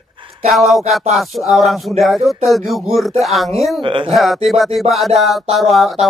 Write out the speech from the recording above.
Kalau kata orang Sunda itu tegugur te angin, tiba-tiba ada tawaran.